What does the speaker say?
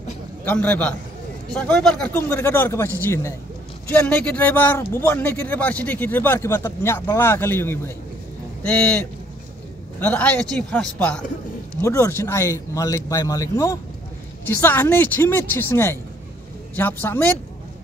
Kam driver. Sa kawei pat katkum ka dor kaba shi jin ne. Chuan ne ki driver, bubon ne ki driver, shi dei ki driver kiba tad ñiah bylla kali ïong iwei. Te lada ai achi 800, mutdur shin ai malik bai malik ngo. Chi sah ne chi miet chi sngi. Chi hap sah miet.